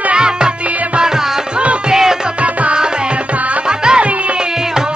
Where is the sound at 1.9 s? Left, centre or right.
Centre.